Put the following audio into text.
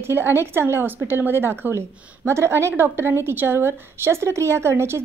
येथील अनेक चांगल्या हॉस्पिटलमध्ये दाखवले, मात्र अनेक डॉक्टरांनी तिच्यावर शस्त्रक्रिया करण्याची.